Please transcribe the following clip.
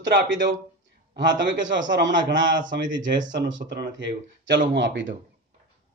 સૂત્ર આપી દઉં. હા, તમે કહેશો સર હમણાં ઘણા સમયથી જયેશ સરનું સૂત્ર નથી આવ્યું, ચલો હું આપી દઉં.